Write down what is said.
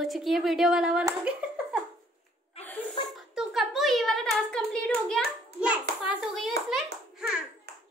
हो चुकी है वीडियो बना बना के। तो कब्बू ये वाला टास्क कंप्लीट हो गया? यस। पास हो गई हूँ इसमें? हाँ।